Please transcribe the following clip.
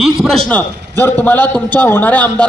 हीच प्रश्न जर तुम्हाला तुमच्या होणाऱ्या आमदार.